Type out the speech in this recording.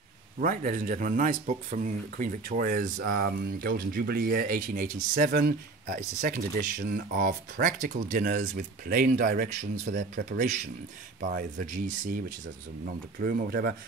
Right, ladies and gentlemen, nice book from Queen Victoria's Golden Jubilee year, 1887. It's the second edition of Practical Dinners with Plain Directions for Their Preparation by the GC, which is a sort of nom de plume or whatever.